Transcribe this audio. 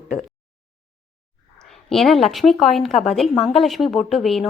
ஏன்னா லக்ஷ்மி காயினுக்கு பதில் மங்கலட்சுமி பொட்டு வேணும்.